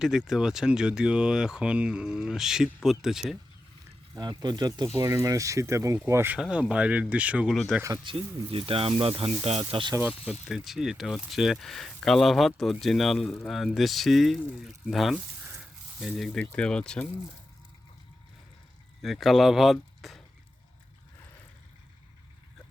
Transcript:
দেখতে পাচ্ছেন, যদিও এখন শীত পড়তেছে, পর্যাপ্ত পরিমাণে শীত এবং কুয়াশা। বাইরের দৃশ্যগুলো দেখাচ্ছি, যেটা আমরা ধানটা চাষাবাদ করতেছি। এটা হচ্ছে কালাভাত, অরিজিনাল দেশি ধান। এই যে দেখতে পাচ্ছেন কালাভাত।